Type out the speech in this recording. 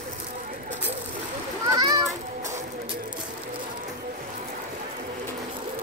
Mom.